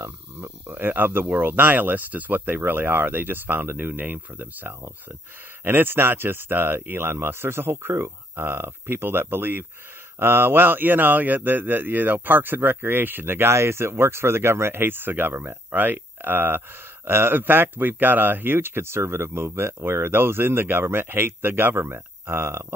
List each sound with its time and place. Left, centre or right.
0.4 s speech: right